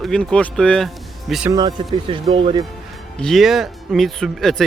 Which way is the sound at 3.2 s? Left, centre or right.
Centre.